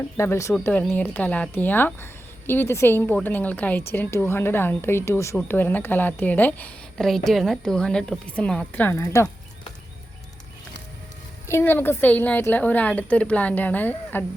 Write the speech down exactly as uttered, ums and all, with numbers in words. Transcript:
Double shoot വരുന്ന ഈ ഒരു കലാത്തിയ. ഈ വിത്ത് സെയിം പോട്ട് നിങ്ങൾക്ക് അയച്ചു തരും. ടു ഹൺഡ്രഡ് ആണ് കേട്ടോ. ഈ ടു ഷൂട്ട് വരുന്ന കലാത്തിയുടെ റേറ്റ് വരുന്നത് two hundred rupees മാത്രമാണ് കേട്ടോ. ഇനി നമുക്ക് സെയിലിനായിട്ടുള്ള ഒരു അടുത്തൊരു പ്ലാന്റാണ്.